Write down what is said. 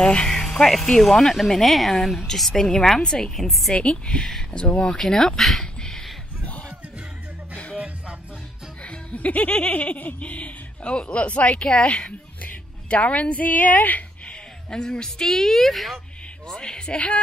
Quite a few on at the minute. Just spin you around so you can see as we're walking up. Oh, looks like Darren's here and Steve. Say hi.